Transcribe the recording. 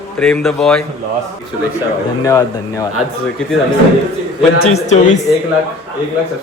Prem the boy. शुभेच्छा. धन्यवाद, धन्यवाद. आज किती झाले? 25, 24. 1 लाख, 1 लाख.